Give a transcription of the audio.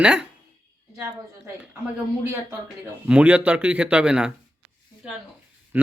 না? যা বলছো তাই, আমাকে মুড়ি আর তরকারি দাও। মুড়ি আর তরকারি খেতে হবে না। কেন?